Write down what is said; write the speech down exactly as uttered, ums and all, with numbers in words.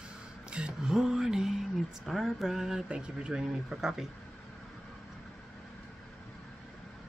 Good morning, it's Barbara. Thank you for joining me for coffee.